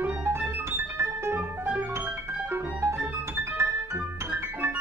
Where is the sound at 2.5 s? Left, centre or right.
Right.